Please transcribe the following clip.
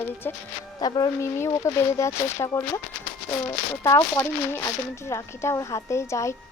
দিচ্ছে। তারপর ওর মিমিও ওকে বেঁধে দেওয়ার চেষ্টা করলো, তো তাও পরেনি। আলটিমেটলি রাখিটা ওর হাতেই যায়।